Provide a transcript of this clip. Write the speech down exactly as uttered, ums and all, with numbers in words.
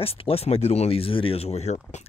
Last, last time I did one of these videos over here,